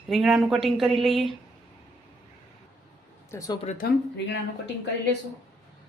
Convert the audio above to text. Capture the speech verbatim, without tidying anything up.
રીંગણાનું cutting કરી લઈએ. તો સૌપ્રથમ રીંગણાનું કટિંગ કરી લેશું.